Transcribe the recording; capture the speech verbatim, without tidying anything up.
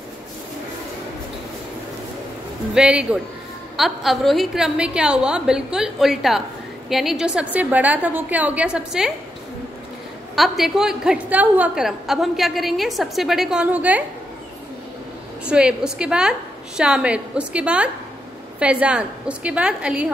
Very good. अब अवरोही क्रम में क्या हुआ? बिल्कुल उल्टा, यानी जो सबसे बड़ा था वो क्या हो गया सबसे। अब देखो घटता हुआ क्रम। अब हम क्या करेंगे, सबसे बड़े कौन हो गए? शोएब, उसके बाद शामिर, उसके बाद फैजान, उसके बाद अली।